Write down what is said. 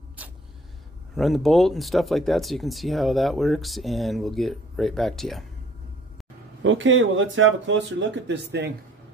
Run the bolt and stuff like that so you can see how that works, and we'll get right back to you. Okay, well, let's have a closer look at this thing.